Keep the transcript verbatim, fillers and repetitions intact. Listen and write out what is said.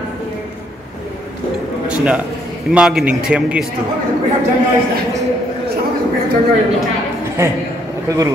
ꯁꯤꯅ ꯏꯃꯥꯒꯤ ꯅꯤꯡꯊꯦꯝꯒꯤ ꯁ꯭ꯇꯨꯜ ꯑꯩꯈꯣꯏ ꯒꯨꯔꯨ।